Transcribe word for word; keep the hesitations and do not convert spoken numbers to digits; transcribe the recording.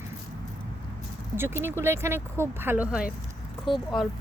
জুকিনিগুলো এখানে খুব ভালো হয়, খুব অল্প।